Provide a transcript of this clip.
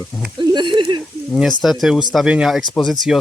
Niestety ustawienia ekspozycji.